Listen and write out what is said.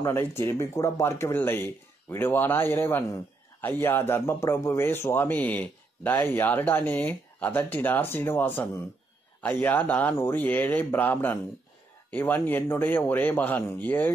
பிராமணனை திரும்பி கூட பார்க்கவில்லை. விடுவானா இறைவன்? ஐயா தர்மபிரபுவே சுவாமி. டாய் யாருடா நீ? அதட்டினார் சீனிவாசன். ஐயா, நான் ஒரு ஏழை பிராமணன். இவன் என்னுடைய ஒரே மகன். 7